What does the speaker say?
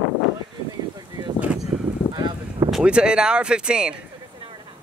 How long do you think it took to get us up here? I have the time. We took an hour 15. It took us an hour and a half.